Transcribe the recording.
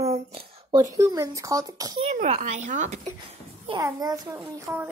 What humans call the camera IHOP. Yeah, that's what we call.